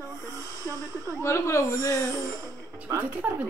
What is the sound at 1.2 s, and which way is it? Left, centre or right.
Speech, left.